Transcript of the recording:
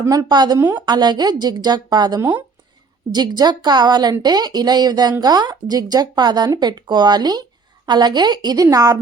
Normal పాదము అలాగే zigzag పాదము. జిగ్జాగ్ కావాలంటే ఇలా ఈ విధంగా జిగ్జాగ్ పాదాన్ని పెట్టుకోవాలి. అలాగే ఇది నార్మల్.